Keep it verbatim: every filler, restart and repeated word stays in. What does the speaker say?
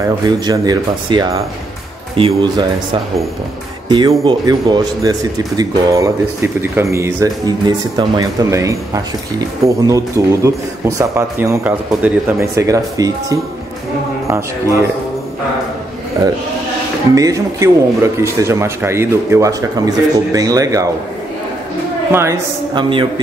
Vai ao Rio de Janeiro passear e usa essa roupa. Eu, eu gosto desse tipo de gola, desse tipo de camisa e nesse tamanho também. Acho que ornou tudo. O sapatinho, no caso, poderia também ser grafite. Uhum. Acho que é, é, mesmo que o ombro aqui esteja mais caído, eu acho que a camisa ficou bem legal. Mas a minha opinião.